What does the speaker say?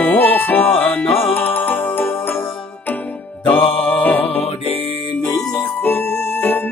花誰に。